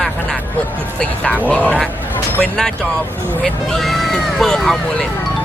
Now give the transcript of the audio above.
ขนาด 6.43 นิ้วนะฮะ เป็นหน้าจอ Full HD Super AMOLED.